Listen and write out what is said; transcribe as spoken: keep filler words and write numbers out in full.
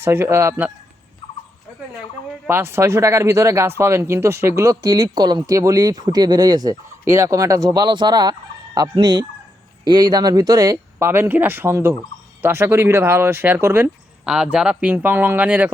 ছয়শো আপনার পাঁচ ছয়শো টাকার ভিতরে গাছ পাবেন, কিন্তু সেগুলো ক্লিপ কলম কেবলই ফুটে বেরোয়েছে। এরকম একটা ঝোপালো চারা আপনি এই দামের ভিতরে পাবেন কিনা সন্দেহ। তো আশা করি ভিডিও ভালো শেয়ার করবেন। আর যারা পিং পং লঙ্গান এরকম।